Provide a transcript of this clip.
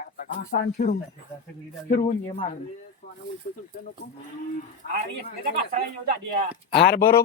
असं आणि फिरवून फिरवून घे मागे. अरे बरोबर.